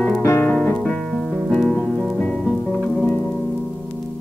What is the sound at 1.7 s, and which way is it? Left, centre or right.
Music, centre.